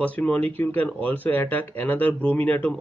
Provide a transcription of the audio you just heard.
Phosphine molecule can also attack another bromine atom.